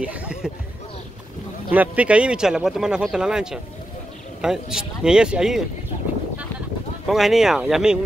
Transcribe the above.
Una pica ahí, bicha, le voy a tomar una foto en la lancha. Ahí. Ponga niña, Yasmín.